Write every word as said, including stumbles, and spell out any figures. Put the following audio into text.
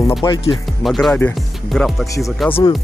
На байке, на грабе, граб такси заказываю.